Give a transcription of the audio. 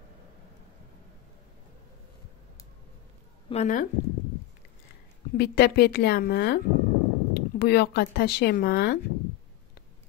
Mana bitta petlyamni bu yoqqa tashlayman.